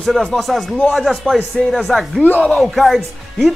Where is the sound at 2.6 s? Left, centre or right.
Centre.